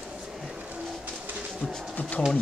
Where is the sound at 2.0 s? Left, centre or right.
Left.